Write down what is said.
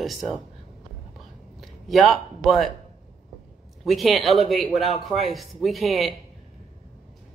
Yourself. Yup, but we can't elevate without Christ. We can't.